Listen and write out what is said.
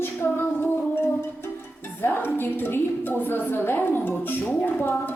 На город, взяв дід ріпку за зеленого чуба.